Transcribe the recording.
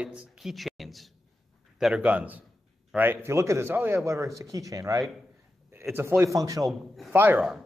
It's keychains that are guns, right? If you look at this, oh yeah, whatever, it's a keychain, right? It's a fully functional firearm.